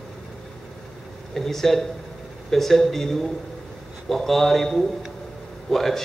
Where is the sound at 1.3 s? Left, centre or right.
Centre.